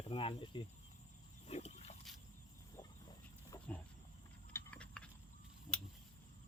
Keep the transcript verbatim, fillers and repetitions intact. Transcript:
ทำงาน FC.